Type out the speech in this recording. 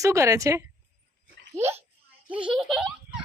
શું કરે છે?